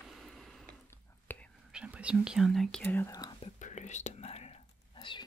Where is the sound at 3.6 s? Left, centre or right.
Left.